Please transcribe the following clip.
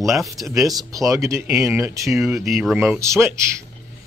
Left this plugged in to the remote switch.